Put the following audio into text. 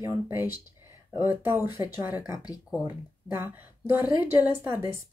Pești, Taur, Fecioară, Capricorn. Da? Doar regele ăsta de